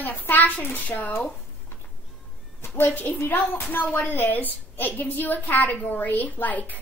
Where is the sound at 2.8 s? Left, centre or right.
Left.